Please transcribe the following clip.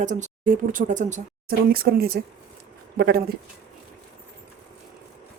चमचा, पूड छोटा चमचा, सर्व मिक्स करून घ्यायचे बटाट्यामध्ये.